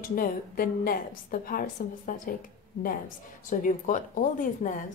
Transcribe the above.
To know the nerves, the parasympathetic nerves. So if you've got all these nerves,